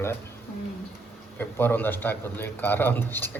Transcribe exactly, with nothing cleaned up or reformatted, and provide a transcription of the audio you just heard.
Pepper ಒಂದಷ್ಟು ಹಾಕಿದ್ಲಿ, ಖಾರ ಒಂದಷ್ಟು.